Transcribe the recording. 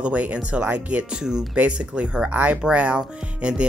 The way until I get to basically her eyebrow, and then